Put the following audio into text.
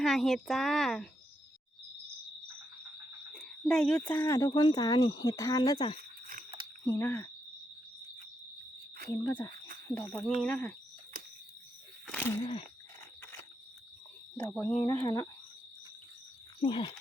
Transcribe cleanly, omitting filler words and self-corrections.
หาเห็ดจ้า ได้อยู่จ้าทุกคนจ้านี่เห็ดทานแล้วจ้ะ นี่นะคะ เห็นป่ะจ้ะดอกบักไงนะคะ นี่นะคะ ดอกบักไงนะคะเนาะ นี่ค่ะ